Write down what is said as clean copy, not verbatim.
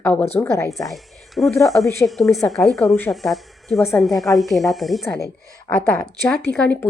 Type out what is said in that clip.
आवर्जून करायचा आहे. रुद्र अभिषेक तुम्ही सकाळी करू शकतात किंवा संध्याकाळी केला तरी चालेल. आता ज्या ठिकाणी